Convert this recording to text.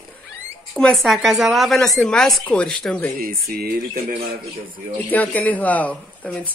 Começar a casa lá, vai nascer mais cores também. Isso, e ele também é maravilhoso. E tem aqueles lá, ó. Tá vendo?